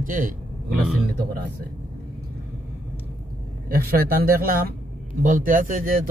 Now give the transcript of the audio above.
এগুলো চিহ্নিত করা আছে। এক শয়তান দেখলাম বলতে আছে যে।